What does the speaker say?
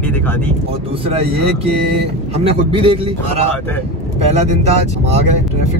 दिखा दी। और दूसरा ये कि हमने खुद भी देख ली। हमारा पहला दिन था आज, हम आ गए। ट्रैफिक।